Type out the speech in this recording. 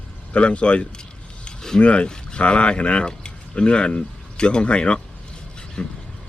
กำลังซอยเนื้อขาลายหั่นนะ ครับ เนื้ออันเสือห้องไห้เนาะ